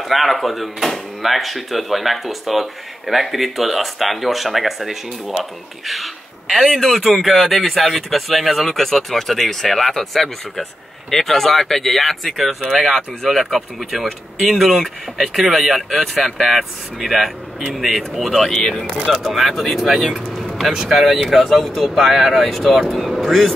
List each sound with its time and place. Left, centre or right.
0.0 s speech: centre
18.5 s speech: centre
18.9 s speech: centre
19.3 s speech: centre